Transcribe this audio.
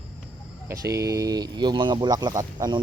Kasi yung mga bulaklak at ano.